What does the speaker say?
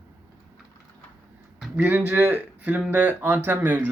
Birinci filmde anten mevcut.